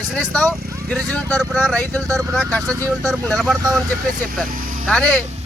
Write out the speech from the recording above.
ప్రశ్నిస్తాం, గిరిజనుల తరపున, రైతుల తరపున, కష్టజీవుల తరపున నిలబడతామని చెప్పేసి చెప్పారు. కానీ